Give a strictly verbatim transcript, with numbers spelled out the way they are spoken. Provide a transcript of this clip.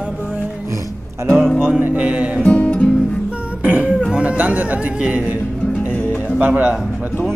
Alors on, euh, on attend à ce que euh, Barbara retourne.